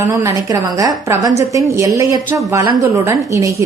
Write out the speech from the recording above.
நினைக்கிறவங்க பிரபஞ்சத்தின் எல்லையற்ற வளங்களுடன் இணைகிறார்கள்.